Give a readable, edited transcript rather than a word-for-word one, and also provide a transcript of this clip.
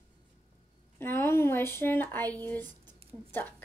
Now I'm wishing I used duck.